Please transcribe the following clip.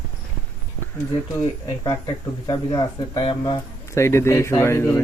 যেহেতু এই কাঠটা একটু ভিজা ভিজা আছে, তাই আমরা সাইডে দিয়ে শুকাই যাবে।